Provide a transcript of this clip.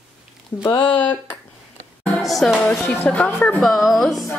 Book. So she took off her bows.